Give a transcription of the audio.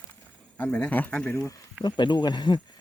หันไปนะหันไปดู ไปดูกัน